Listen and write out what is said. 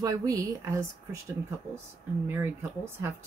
Why we, as Christian couples and married couples, have